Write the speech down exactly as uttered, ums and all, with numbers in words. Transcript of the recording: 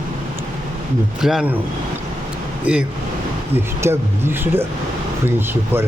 मित्रांनो, एक established principal.